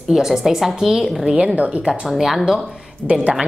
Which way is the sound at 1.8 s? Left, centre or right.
Centre.